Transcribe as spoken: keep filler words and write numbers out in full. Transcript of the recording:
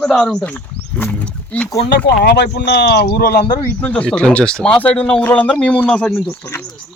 దారి ఉంటుంది. ఈ కొండకు ఆ వైపు ఉన్న ఊరోళ్ళందరూ ఇటు నుంచి వస్తారు. నుంచి వస్తారు. మా సైడ్ ఉన్న ఊరోళ్ళందరూ మేము ఉన్న సైడ్ నుంచి వస్తారు.